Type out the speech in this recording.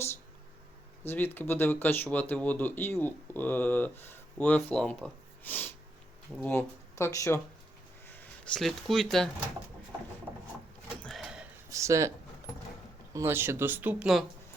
Звідки буде викачувати воду, і УФ лампа. Во. Так що слідкуйте. Все наче доступно.